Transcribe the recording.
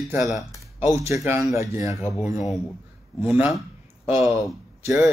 Ta la, aw cɛ kan ka janya ka bɔ ɲɔgɔn bolo. Mun na? Cɛ.